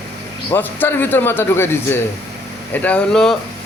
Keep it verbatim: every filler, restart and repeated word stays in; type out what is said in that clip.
বস্তার ভিতর মাথা ঢুকে দিছে। এটা হলো।